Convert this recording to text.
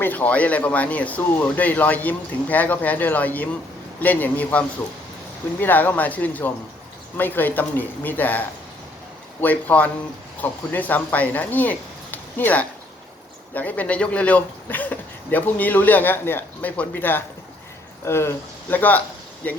ไม่ถอยอะไรประมาณนี้สู้ด้วยรอยยิ้มถึงแพ้ก็แพ้ด้วยรอยยิ้ม เล่นอย่างมีความสุข คุณพิธาก็มาชื่นชม ไม่เคยตำหนิมีแต่ อวยพรขอบคุณด้วยซ้ำไปนะนี่แหละ อยากให้เป็นนายกเร็วๆ เดี๋ยวพรุ่งนี้รู้เรื่องฮะเนี่ยไม่พ้นพิธา เออ แล้วก็อย่าง